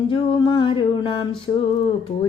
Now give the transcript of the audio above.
മാരുണാംശു.